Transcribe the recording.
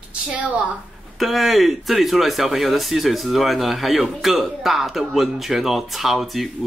吃我。对，这里除了小朋友的戏水之外呢，还有各大的温泉哦，超级无。